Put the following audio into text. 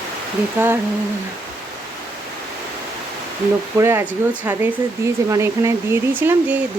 বেকার হয়ে গেল। লোক করে আজকেও ছাদে এসে দিয়েছে, মানে এখানে দিয়ে দিয়েছিলাম যে।